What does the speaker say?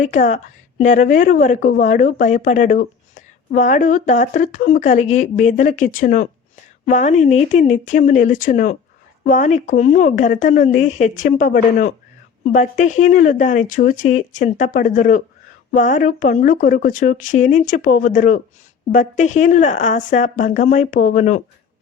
కోరిక నెరవేరు వరకు వాడు భయపడడు. వాడు దాతృత్వము కలిగి బీదలకిచ్చును. వాని నీతి నిత్యము నిలుచును. వాని కొమ్ము ఘనత నుండి హెచ్చింపబడును. భక్తిహీనులు దాని చూచి చింతపడుదురు. వారు పండ్లు కొరుకుచు క్షీణించిపోవుదురు. భక్తిహీనుల ఆశ భంగమైపోవును.